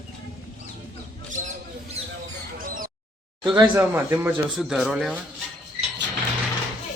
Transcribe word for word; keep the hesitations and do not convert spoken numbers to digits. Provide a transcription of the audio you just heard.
તો ગાઈસ, હવે માધ્યમમાં જઉં છું ધરો લેવા.